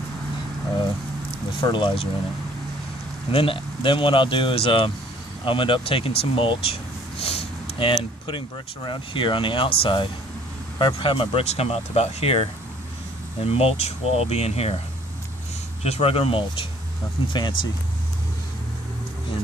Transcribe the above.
with fertilizer in it. And then what I'll do is I'll end up taking some mulch and putting bricks around here on the outside. I have my bricks come out to about here, and mulch will all be in here. Just regular mulch, nothing fancy. And